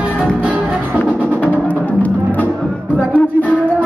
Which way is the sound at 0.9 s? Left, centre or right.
Left.